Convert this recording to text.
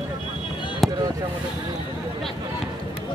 ଭିତରେ ଅଛି।